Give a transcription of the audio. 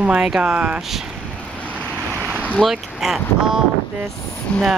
My gosh. Look at all this snow.